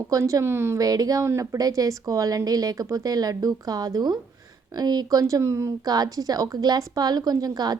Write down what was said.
కొంచెం వేడిగా ఉన్నప్పుడే చేసుకోవాలండి, లేకపోతే లడ్డు కాదు. ఈ కొంచెం కాచి ఒక గ్లాస్ పాలు కొంచెం కాచి.